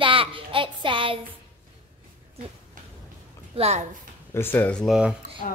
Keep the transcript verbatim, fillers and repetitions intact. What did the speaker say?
That it says love. It says love.